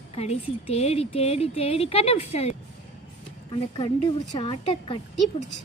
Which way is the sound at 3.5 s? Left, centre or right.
Left.